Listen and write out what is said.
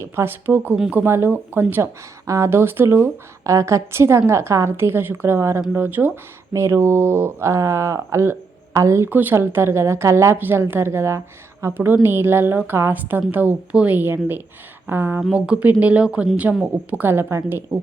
పసుపు కుంకుమలు కొంచెం దోస్తులు ఖచ్చితంగా కార్తీక శుక్రవారం రోజు మీరు అల్కు చల్లుతారు కదా, కల్లాపి చల్లుతారు కదా, అప్పుడు నీళ్ళల్లో కాస్తంత ఉప్పు వేయండి. ముగ్గు పిండిలో కొంచెం ఉప్పు కలపండి.